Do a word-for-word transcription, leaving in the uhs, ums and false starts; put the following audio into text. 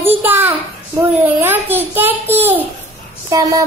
Kita bulunya cicati sama.